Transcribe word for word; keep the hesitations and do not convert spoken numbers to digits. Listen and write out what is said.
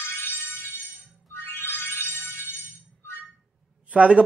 So அதுக்கு.